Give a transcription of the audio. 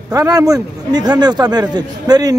खाना नहीं खड़ने होता मेरे से, मेरी।